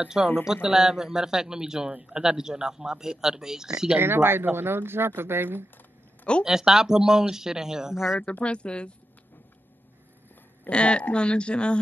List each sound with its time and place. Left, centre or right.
0.2 s a man's voice: centre
4.0 s speech: right
6.4 s a man's voice: centre
8.2 s a woman's voice: left
10.7 s a woman's voice: centre